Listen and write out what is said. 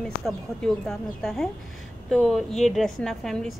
में इसका बहुत योगदान होता है। तो ये ड्रेसिना फैमिली से।